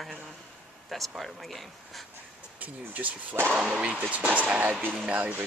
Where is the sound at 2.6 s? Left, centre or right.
Right.